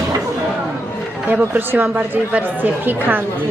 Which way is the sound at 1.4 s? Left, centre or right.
Right.